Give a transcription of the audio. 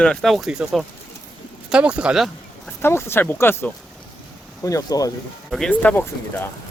스타벅스 있어서 스타벅스 가자. 스타벅스 잘 못 갔어. 돈이 없어가지고. 여긴 스타벅스입니다.